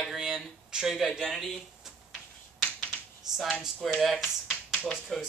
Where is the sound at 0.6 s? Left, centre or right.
Centre.